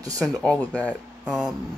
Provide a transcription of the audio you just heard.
To send all of that.